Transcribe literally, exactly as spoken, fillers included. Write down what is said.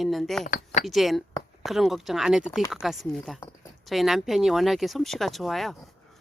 했는데 이젠 그런 걱정 안 해도 될 것 같습니다. 저희 남편이 워낙에 솜씨가 좋아요.